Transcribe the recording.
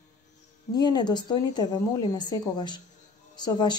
Ние недостојните ве молиме секогаш, со ваши